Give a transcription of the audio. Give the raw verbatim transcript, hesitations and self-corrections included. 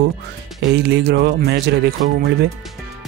ଏହି ଲିଗ୍ର ମ୍ୟାଚ୍ରେ ଦେଖିବାକୁ ମିଳିବେ।